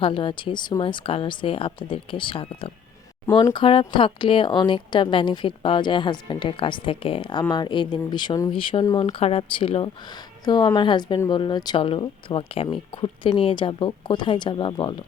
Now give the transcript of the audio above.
ভালো আছি। সুমাইস কালার্সে আপনাদেরকে স্বাগত। মন খারাপ থাকলে অনেকটা বেনিফিট পাওয়া যায় হাজব্যান্ডের কাছ থেকে। আমার এই দিন ভীষণ ভীষণ মন খারাপ ছিল, তো আমার হাজব্যান্ড বলল চলো তোমাকে আমি ঘুরতে নিয়ে যাব, কোথায় যাবা বলো।